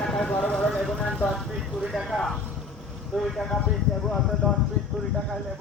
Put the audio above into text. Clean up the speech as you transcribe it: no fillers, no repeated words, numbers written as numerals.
বড় বড় লেবু নেন, 10 পিস 20 টাকা, 2 টাকা পিস লেবু আছে, 10 পিস 20 টাকা লেবু।